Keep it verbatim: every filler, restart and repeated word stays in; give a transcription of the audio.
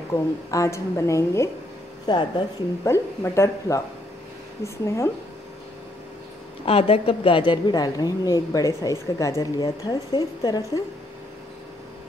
को आज हम बनाएंगे सादा सिंपल मटर पुलाव। इसमें हम आधा कप गाजर भी डाल रहे हैं। हमने एक बड़े साइज़ का गाजर लिया था। इसे इस तरह से।